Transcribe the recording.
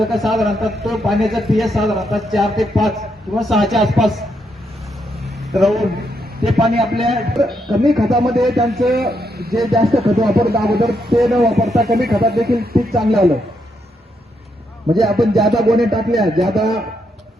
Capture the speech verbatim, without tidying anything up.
का साधारणतः तो पाण्याचा पीएच साधारणतः चार ते पाच किंवा सहाच्या आसपास राहून ते पाणी आपल्या कमी खतामध्ये त्यांचं जे जास्त खत वापरत अगोदर ते न वापरता कमी खतात देखील पीक चांगलं आलं. म्हणजे आपण ज्यादा गोणे टाकल्या, ज्यादा.